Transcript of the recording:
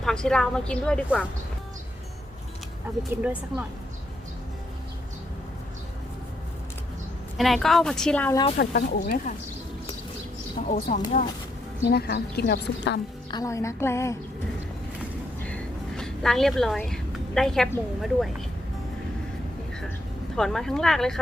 ผักชีลาวมากินด้วยดีกว่า เอาไปกินด้วยสักหน่อย ไหนๆก็เอาผักชีลาวแล้วเอาผักตังโอด้วยค่ะ ตังโอสองยอด นี่นะคะ กินกับซุปตำอร่อยนักแล ล้างเรียบร้อย ได้แคบหมูมาด้วย นี่ค่ะ ถอนมาทั้งรากเลยค่ะ